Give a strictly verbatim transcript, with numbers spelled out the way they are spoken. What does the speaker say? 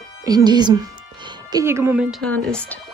in diesem Gehege momentan ist.